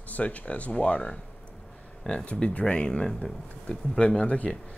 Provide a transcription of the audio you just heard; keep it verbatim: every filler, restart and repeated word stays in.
Such as water. É, to be drained, né? Tem complemento aqui.